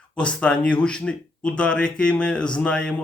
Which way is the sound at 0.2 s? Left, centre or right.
Left.